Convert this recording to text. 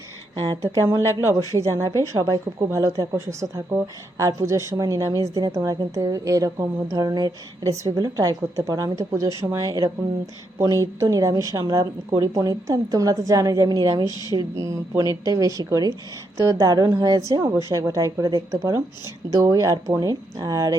তো কেমন লাগলো অবশ্যই জানাবে। সবাই খুব খুব ভালো থাকো, সুস্থ থাকো। আর পুজোর সময় নিরামিষ দিনে তোমরা কিন্তু এরকম ধরনের রেসিপিগুলো ট্রাই করতে পারো। আমি তো পুজোর সময় এরকম পনির তো নিরামিষ আমরা করি, পনির তো তোমরা তো জানোই যে আমি নিরামিষ পনিরটাই বেশি করি। তো দারুণ হয়েছে, অবশ্যই একবার ট্রাই করে দেখতে পারো দই আর পনির। আর।